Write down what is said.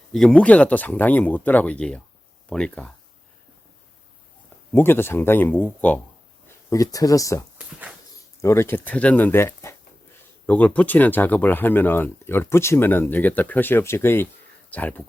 이게 무게가 또 상당히 무겁더라고, 이게요. 보니까. 무게도 상당히 무겁고, 여기 터졌어. 요렇게 터졌는데, 요걸 붙이는 작업을 하면은, 요걸 붙이면은 여기 또 표시 없이 거의 잘 붙.